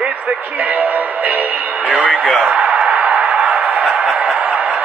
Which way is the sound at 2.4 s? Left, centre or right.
Right.